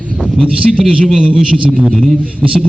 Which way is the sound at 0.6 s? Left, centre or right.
Centre.